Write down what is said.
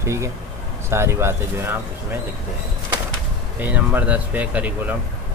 ठीक है, सारी बातें जो है आप इसमें लिखते हैं। पेज नंबर 10 पे करिकुलम।